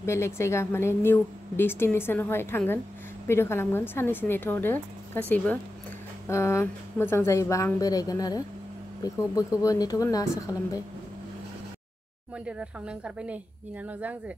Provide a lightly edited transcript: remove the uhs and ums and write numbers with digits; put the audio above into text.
बेलेग जायगा माने निउ डेस्टिनेसनावहाय थांगोन, भिडिअ खालामगोन। साननैसो नेथ'दो गासैबो, मोजां जायोबा आं बेरायगोन आरो बेखौ बयखौबो नेथ'गोन होनना आसा खालामबाय। मन्दिराव थांनो ओंखारबाय नै बिनानावजों आंजों।